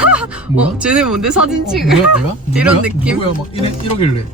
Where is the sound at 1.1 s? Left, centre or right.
Centre.